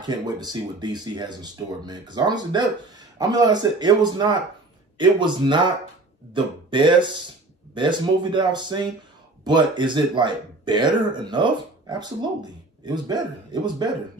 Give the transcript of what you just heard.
Can't wait to see what DC has in store, man. Because honestly, that, I mean, like I said, it was not the best movie that I've seen, but is it like better enough? Absolutely. It was better. It was better.